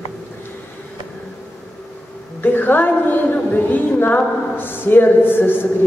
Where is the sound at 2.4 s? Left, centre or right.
Left.